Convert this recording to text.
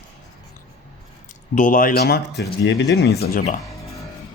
Dolaylamaktır diyebilir miyiz acaba?